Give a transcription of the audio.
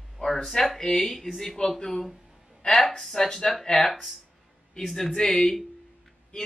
Or set A is equal to x such that x is the day in